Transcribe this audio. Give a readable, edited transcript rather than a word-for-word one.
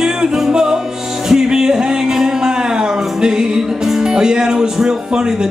You the most, keep you hanging in my hour of need. Oh yeah, and it was real funny the